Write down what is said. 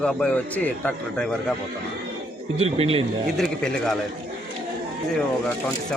అబ్బాయి వచ్చి ట్రాక్టర్ డ్రైవర్గా పోతున్నాడు. ఇద్దరికి పెళ్ళయిందా? ఇద్దరికి పెళ్లి కాలేదు. ఇది ఒక 27.